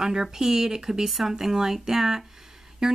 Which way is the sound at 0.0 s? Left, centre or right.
Centre.